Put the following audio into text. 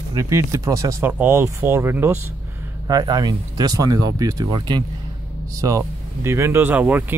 Repeat the process for all four windows, right? I mean, this one is obviously working. So the windows are working.